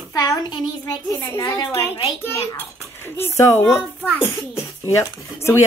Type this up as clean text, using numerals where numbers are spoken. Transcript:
Phone, and he's making another one right now. So, yep. So we